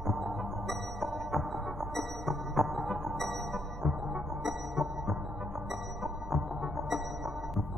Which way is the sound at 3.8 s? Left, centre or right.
Right.